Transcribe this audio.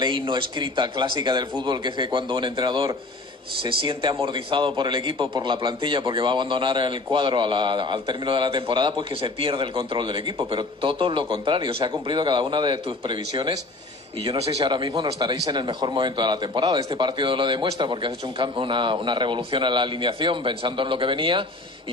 Ley no escrita clásica del fútbol, que es que cuando un entrenador se siente amortizado por el equipo, por la plantilla, porque va a abandonar el cuadro al término de la temporada, pues que se pierde el control del equipo. Pero todo lo contrario, se ha cumplido cada una de tus previsiones y yo no sé si ahora mismo no estaréis en el mejor momento de la temporada. Este partido lo demuestra porque has hecho una revolución en la alineación pensando en lo que venía. Y